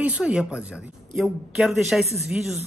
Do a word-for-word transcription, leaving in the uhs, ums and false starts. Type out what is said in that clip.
É isso aí, rapaziada. Eu quero deixar esses vídeos.